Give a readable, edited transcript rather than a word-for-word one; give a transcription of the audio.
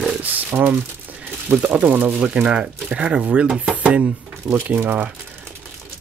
With the other one I was looking at, it had a really thin looking.